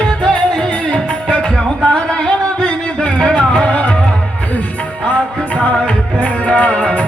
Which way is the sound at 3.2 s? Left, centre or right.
Centre.